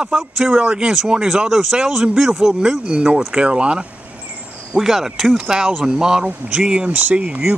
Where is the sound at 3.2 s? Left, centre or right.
Centre.